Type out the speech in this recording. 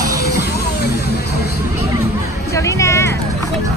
Jolina.